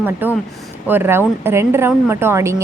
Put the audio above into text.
மட்டும் ஒரு round, 2 round மட்டும் ஆடிங்க.